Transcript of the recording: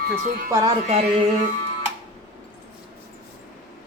சூப்பராக இருக்கார்.